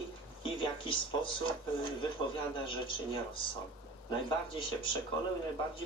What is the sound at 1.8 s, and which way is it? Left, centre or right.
Speech, centre.